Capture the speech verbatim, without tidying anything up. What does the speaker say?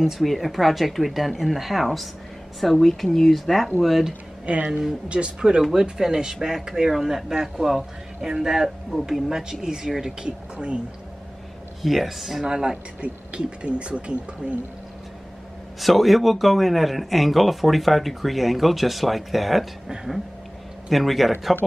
We, a project we'd done in the house, so we can use that wood and just put a wood finish back there on that back wall, and that will be much easier to keep clean. Yes. And I like to th- keep things looking clean. So it will go in at an angle, a forty-five degree angle, just like that. Uh-huh. Then we got a couple